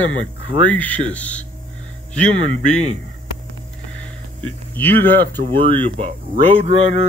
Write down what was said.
Am a gracious human being. You'd have to worry about roadrunners.